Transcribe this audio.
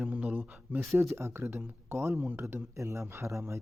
ಮುನ್ನಲು message ಆಕ್ರದುಂ ಕಾಲ್ ಮುಂಡ್ರದುಂ ಎல்லாம் ಹರಾಮಾಯ್ತು.